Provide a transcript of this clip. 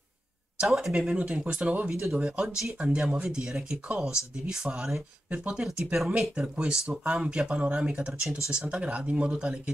Ciao e benvenuto in questo nuovo video dove oggi andiamo a vedere che cosa devi fare per poterti permettere questa ampia panoramica 360 gradi in modo tale che